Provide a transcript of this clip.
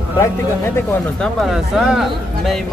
Prácticamente cuando está embarazada, me